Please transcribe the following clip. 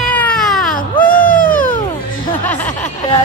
Yeah! Woo!